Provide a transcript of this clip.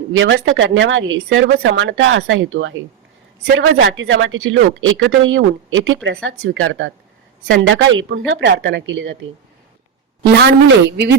व्यवस्था करण्यामागे सर्व समानता असा हेतू आहे. सर्व जाती जमातीचे लोक एकत्र येऊन येथे प्रसाद स्वीकारतात. संध्याकाळी पुन्हा प्रार्थना केली जाते. लहान मुले विविध.